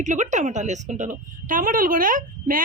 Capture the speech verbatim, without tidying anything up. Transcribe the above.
ఇట్లా కూడా టమాటాలు వేసుకుంటాను. టమాటాలు కూడా.